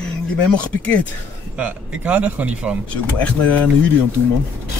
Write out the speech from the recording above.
Je bent helemaal gepikeerd. Ja, ik hou daar gewoon niet van. Dus ik moet echt naar Julian toe, man.